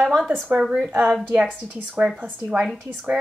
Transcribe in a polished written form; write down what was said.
I want the square root of dx dt squared plus dy dt squared.